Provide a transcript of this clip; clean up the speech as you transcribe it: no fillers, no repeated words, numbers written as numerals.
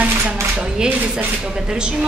Na to je i za sad se toga držimo.